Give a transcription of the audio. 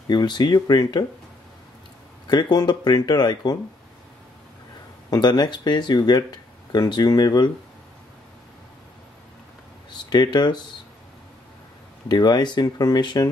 You will see your printer. Click on the printer icon. On the next page you get consumable, status, device information.